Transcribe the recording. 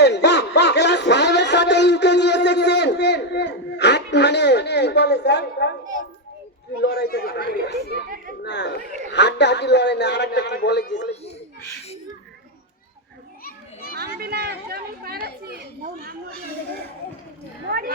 বাহ, ক্লাস 5 এর সাথে ইউকেজি এসেছেন। হাত মানে কি বলে স্যার, কি লড়াইটা না, হাড্ডাহাড্ডি লড়াই না, আর একটা কি বলে যে।